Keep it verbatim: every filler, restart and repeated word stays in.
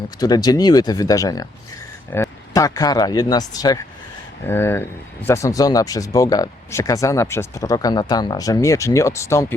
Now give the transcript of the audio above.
Które dzieliły te wydarzenia. Ta kara, jedna z trzech, zasądzona przez Boga, przekazana przez proroka Natana, że miecz nie odstąpi.